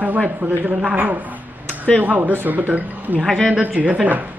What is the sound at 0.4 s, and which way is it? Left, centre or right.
Speech, right.